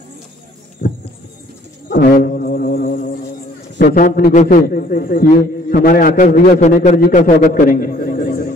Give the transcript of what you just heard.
और प्रशांत निगोसे ये हमारे आकाश भैया सोनेकर जी का स्वागत करेंगे।